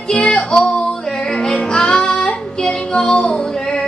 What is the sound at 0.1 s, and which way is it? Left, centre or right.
Music, left.